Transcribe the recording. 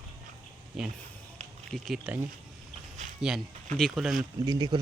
Yan. Kikita niyo. Yan. Hindi ko lang.